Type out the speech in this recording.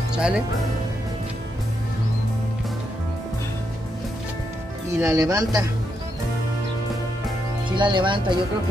¿Sale? Y la levanta. Sí la levanta, yo creo que.